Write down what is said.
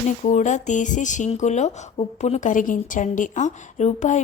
కూడా తీసి షింకులో ఉప్పును కరిగించండి. రూపాయి.